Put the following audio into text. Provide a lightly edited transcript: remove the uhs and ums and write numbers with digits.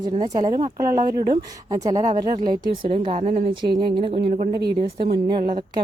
ചിലർ മക്കളുള്ളവരിടും, ചിലർ അവരുടെ റിലേറ്റീവ്സ് ഇടും. കാരണം എന്താണെന്ന് വെച്ച് കഴിഞ്ഞാൽ ഇങ്ങനെ കുഞ്ഞിനെ കൊണ്ട് വീഡിയോസ് മുന്നേ ഉള്ളതൊക്കെ.